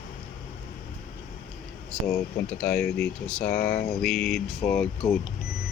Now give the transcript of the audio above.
So punta tayo dito sa read fault code.